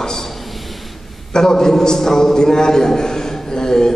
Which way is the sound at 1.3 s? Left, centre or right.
Centre.